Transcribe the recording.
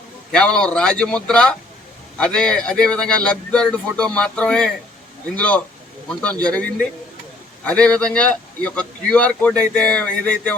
కేవలం రాజముద్ర, అదేవిధంగా లబ్ధిదారుడి ఫోటో మాత్రమే ఇందులో ఉండటం జరిగింది. అదేవిధంగా ఈ యొక్క QR code అయితే ఏదైతే